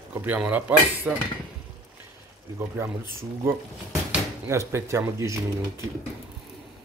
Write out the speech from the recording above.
Copriamo la pasta, ricopriamo il sugo e aspettiamo 10 minuti.